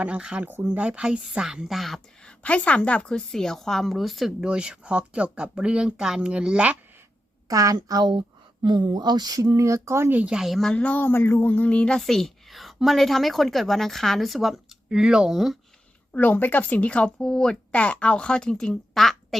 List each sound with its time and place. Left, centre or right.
0.0 s speech: right
0.4 s speech: right
0.8 s speech: centre
1.6 s a woman's voice: centre
2.2 s a woman's voice: left; by 4.4 s centre
4.4 s speech: centre
7.4 s a woman's voice: right
9.3 s speech: right
10.6 s a woman's voice: centre
10.8 s speech: left
11.9 s a woman's voice: centre
16.1 s speech: left; by 18.8 s centre
18.9 s a sound: centre